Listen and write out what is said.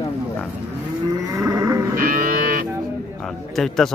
Bitta bitta.